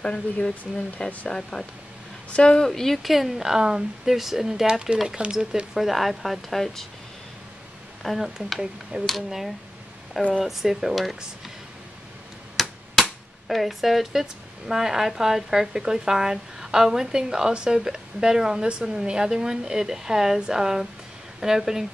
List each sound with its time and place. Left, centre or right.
0.0 s speech: centre
5.8 s a woman's voice: centre
8.0 s a woman's voice: centre
12.6 s a sound: centre
13.5 s a woman's voice: centre